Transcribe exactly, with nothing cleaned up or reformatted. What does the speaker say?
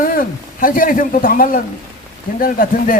한 시간 있으면 또 다 말라 괜찮을 것 같은데.